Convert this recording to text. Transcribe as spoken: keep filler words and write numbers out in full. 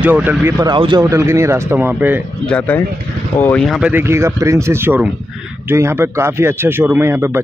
Hotel भी है, पर आहूजा होटल के नहीं रास्ता वहाँ पे जाता है। और यहाँ पे देखिएगा प्रिंसेस शोरूम, जो यहाँ पे काफ़ी अच्छा शोरूम है। यहाँ पे।